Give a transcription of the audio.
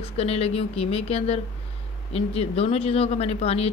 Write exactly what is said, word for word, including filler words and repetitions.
करने लगी हूँ कीमे के अंदर। इन दोनों चीज़ों का मैंने पानी।